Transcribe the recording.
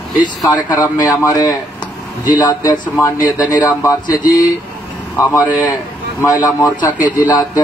इस कार्यक्रम में हमारे जिला अध्यक्ष माननीय धनीराम बारसे जी, हमारे महिला मोर्चा के जिला अध्यक्ष।